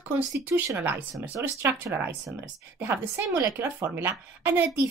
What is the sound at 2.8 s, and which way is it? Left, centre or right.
Speech, right.